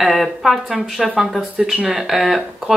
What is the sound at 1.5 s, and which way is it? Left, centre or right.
Speech, centre.